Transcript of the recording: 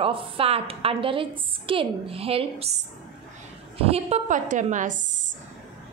Of fat under its skin helps hippopotamus.